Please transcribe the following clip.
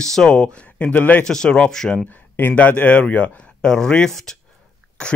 Saw in the latest eruption in that area, a rift.